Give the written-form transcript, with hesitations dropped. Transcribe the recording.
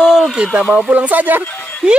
Kita bawa pulang saja.